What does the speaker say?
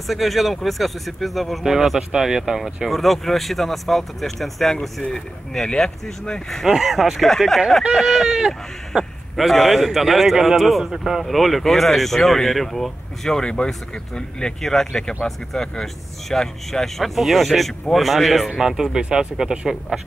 Visą laiką žiūrėdavom, kur viskas susipisdavo žmonės. Tai vat aš tą vietą mačiau. Kur daug prirašyta ant asfalto, tai aš ten stengiausi nelėkti, žinai. Aš kaip tik, Mes gerai, tenais Gerai, kad ant tų nenusisikau. Roller coasteriai tokie geri buvo. Žiauriai baisu, kai tu leki ir atlekia paskui tave, kai šeši Jo, šiaip Porsche. Man tas baisiausia, kad aš.